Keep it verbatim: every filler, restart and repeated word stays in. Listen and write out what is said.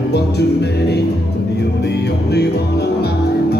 One too many, but you're the only one on my mind.